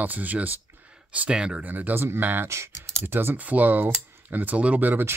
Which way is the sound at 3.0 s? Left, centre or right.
Right.